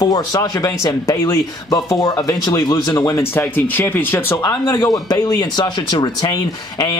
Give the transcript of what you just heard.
Sasha Banks and Bayley before eventually losing the Women's Tag Team Championship. So I'm going to go with Bayley and Sasha to retain, and